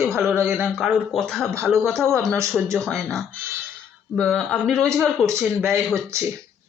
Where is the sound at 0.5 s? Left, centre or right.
Centre.